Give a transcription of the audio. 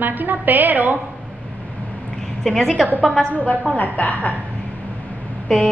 Máquina, pero se me hace que ocupa más lugar con la caja.